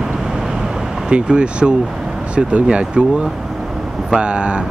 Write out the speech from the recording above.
Thiên Chúa Giêsu, sư tử nhà Chúa và.